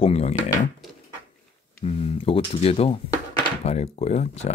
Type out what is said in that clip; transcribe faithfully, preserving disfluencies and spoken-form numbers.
공용이에요. 음, 요거 두 개도 발했고요. 자.